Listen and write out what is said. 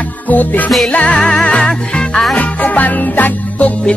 Kutis nila ang uban dagkog.